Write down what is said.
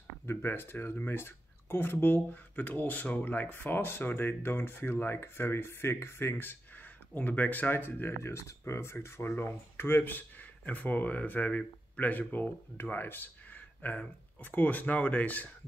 the best. They're the most comfortable, but also like fast, so they don't feel like very thick things on the backside. They're just perfect for long trips and for very pleasurable drives. Of course, nowadays